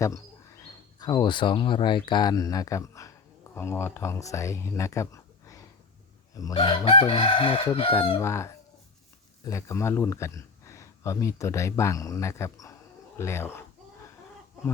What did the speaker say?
ครับ เข้าสองรายการนะครับ ของอทองใสนะครับ เมื่อนี้มาเบิ่งมาชมกันว่า แล้วก็มาลุ้นกัน ว่ามีตัวใดบ้างนะครับ แล้ว